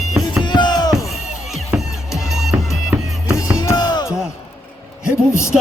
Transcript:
이주영! 이주영! 자, 해봅시다.